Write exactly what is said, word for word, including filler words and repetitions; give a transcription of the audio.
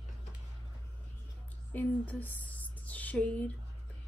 In this shade.